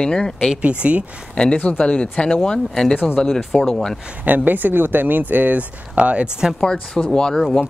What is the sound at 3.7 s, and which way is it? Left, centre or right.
Speech, centre.